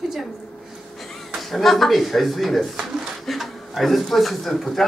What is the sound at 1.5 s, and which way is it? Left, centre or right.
Speech, centre.